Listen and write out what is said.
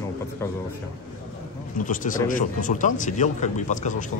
Подсказывал всем. Ну, то есть ты что, консультант сидел как бы и подсказывал, что